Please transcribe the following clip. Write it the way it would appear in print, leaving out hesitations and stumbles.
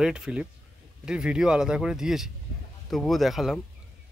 Red Philip, এটির video আলাদা করে দিয়েছি, তবুও দেখালাম।